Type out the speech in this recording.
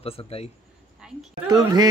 पसंद आई। Thank you. तुम्हें।